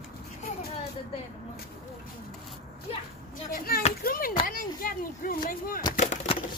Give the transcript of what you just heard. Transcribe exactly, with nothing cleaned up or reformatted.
Nai krum mơ̆n đa, nai jat nai krum nai hua.